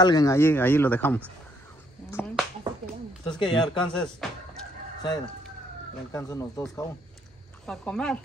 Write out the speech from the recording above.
Alguien ahí lo dejamos. Entonces que ya alcanzas, Zaida, ya alcanzan los dos cabos. Para comer.